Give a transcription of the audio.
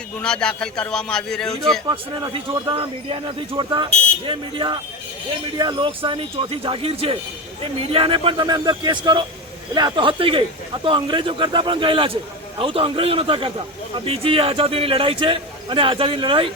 ગુના દાખલ કરવામાં આવી રહ્યો છે. વિરોધ પક્ષને નથી છોડતા, મીડિયા નથી છોડતા. જે મીડિયા લોકશાહીની ચોથી જાગીર છે, એ મીડિયાને પણ તમે અંદર કેસ કરો એટલે આ તો હદ થઈ ગઈ. આ તો અંગ્રેજો કરતા પણ ગયેલા છે. આવું તો અંગ્રેજો નતા કરતા. આ બીજી આઝાદીની લડાઈ છે અને આઝાદીની લડાઈ.